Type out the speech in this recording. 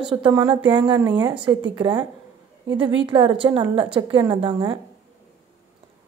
சுத்தமான தேங்காய் எண்ணெயை சேர்த்திக்கிறேன். இது வீட்டில் அரைச்ச நல்ல செக்கு எண்ணெய் தாங்க.